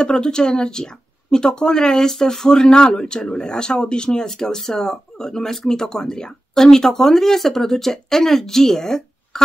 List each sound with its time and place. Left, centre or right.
0.0 s speech: left
4.3 s speech: centre